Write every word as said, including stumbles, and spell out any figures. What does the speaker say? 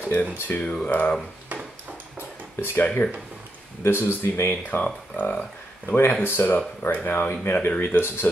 Into um, this guy here. This is the main comp. Uh, and the way I have this set up right now, you may not be able to read this, it says